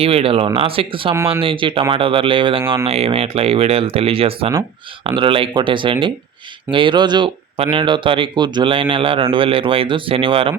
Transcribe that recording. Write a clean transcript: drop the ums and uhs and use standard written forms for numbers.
ఈ వీడియోలో నాసిక్ సంబంధించి టమాటా ధరలు ఏ విధంగా ఉన్నాయి, ఏమి ఎట్లా ఈ వీడియోలో తెలియజేస్తాను. అందరూ లైక్ కొట్టేసేయండి. ఇంకా ఈరోజు 12వ తారీఖు జూలై నెల 2025 శనివారం.